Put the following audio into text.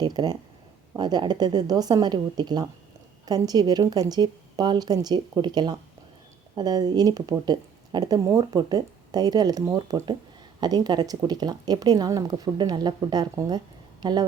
இருக்கிறேன். அது அடுத்தது தோசை மாதிரி ஊற்றிக்கலாம். கஞ்சி, வெறும் கஞ்சி, பால் கஞ்சி குடிக்கலாம். அதாவது இனிப்பு போட்டு. அடுத்து மோர் போட்டு, தயிர் அல்லது மோர் போட்டு அதையும் கரைச்சி குடிக்கலாம். எப்படினாலும் நமக்கு ஃபுட்டு நல்ல ஃபுட்டாக இருக்குங்க. நல்ல.